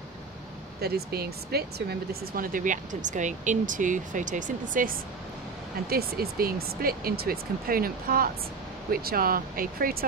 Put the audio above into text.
that is being split. So remember, this is one of the reactants going into photosynthesis, and this is being split into its component parts, which are a